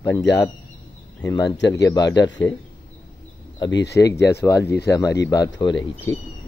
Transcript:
पंजाब हिमाचल के बॉर्डर से अभिषेक जायसवाल जी से हमारी बात हो रही थी।